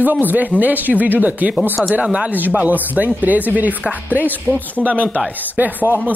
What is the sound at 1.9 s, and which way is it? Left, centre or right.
Speech, right.